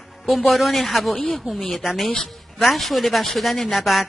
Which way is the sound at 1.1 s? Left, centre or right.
Centre.